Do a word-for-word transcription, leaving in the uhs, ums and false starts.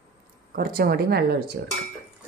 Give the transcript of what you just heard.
കുറച്ചും കൂടി വെള്ളം ഒഴിച്ച് കൊടുക്കാം.